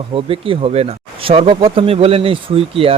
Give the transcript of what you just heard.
হবে কি হবে না। সর্বপ্রথমে বলে নেই সুই কি।